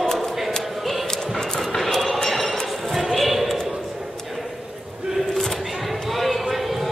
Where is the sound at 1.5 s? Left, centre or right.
Centre.